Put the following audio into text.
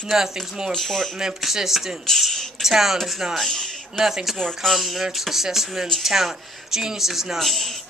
Nothing's more important than persistence. Talent is not. Nothing's more common than success than talent. Genius is not.